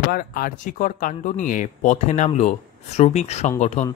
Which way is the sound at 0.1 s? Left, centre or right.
Left.